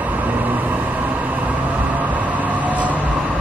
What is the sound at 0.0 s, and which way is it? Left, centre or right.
Vehicle, right.